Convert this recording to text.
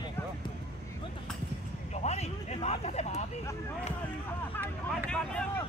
Giovanni, márcate, papi.